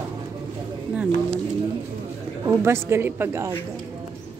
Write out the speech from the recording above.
Na naman ini. Ubas gali pag-aga.